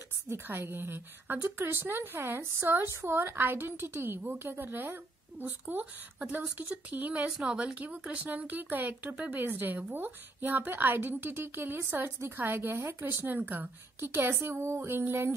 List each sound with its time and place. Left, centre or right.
0.3 s a woman's voice: right